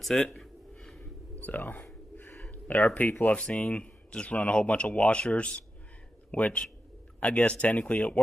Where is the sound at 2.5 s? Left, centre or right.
Left.